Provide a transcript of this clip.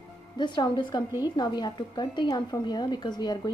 This round is complete. Now we have to cut the yarn from here because we are going